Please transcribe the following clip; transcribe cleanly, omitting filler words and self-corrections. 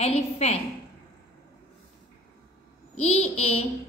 Elephant. E A.